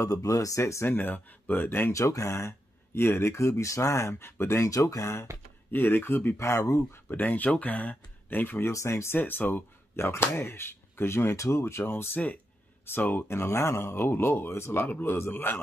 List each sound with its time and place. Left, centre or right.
0.0 s speech: left
0.8 s speech: left
1.9 s speech: left
4.6 s speech: left
5.7 s speech: left
6.3 s speech: left
6.9 s speech: left
9.2 s speech: left
11.3 s speech: left
14.9 s speech: left